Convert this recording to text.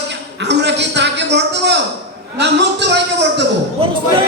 আমরা কি তাকে ভোট দেবো না মুক্ত ভাইকে ভোট দেবো?